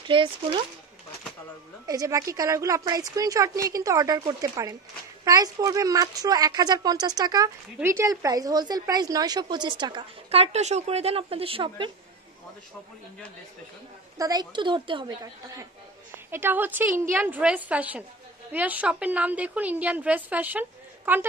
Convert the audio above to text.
ড্রেসগুলো। এই যে বাকি কালারগুলো আপনারা স্ক্রিনশট নিয়ে কিন্তু অর্ডার করতে পারেন। প্রাইস পড়বে মাত্র 1050 টাকা retail price, wholesale price 925 টাকা। কার্ডটা শো করে দেন আপনাদের শপের। আমাদের শপ হল Indian dress fashion. দাদা একটু ধরতে হবে কার্ডটা। হ্যাঁ, এটা হচ্ছে Indian dress fashion. Viewers, শপের নাম দেখুন, Indian dress fashion. Contact.